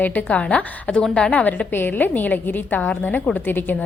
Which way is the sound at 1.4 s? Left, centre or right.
Left.